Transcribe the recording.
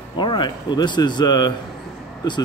All right, well, this is